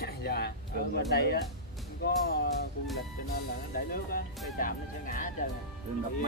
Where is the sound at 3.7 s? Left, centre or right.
Left.